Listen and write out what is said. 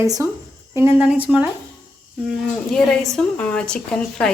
റൈസും പിന്നെന്താണ് മോളെ? ഗീ റൈസും ചിക്കൻ ഫ്രൈ.